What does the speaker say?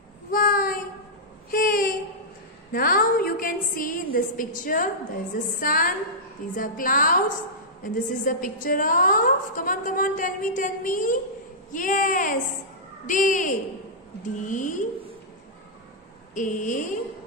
Y. Hay. Now you can see in this picture there is a sun, these are clouds, and this is the picture of, come on, come on, tell me, tell me. Yes, day. D A.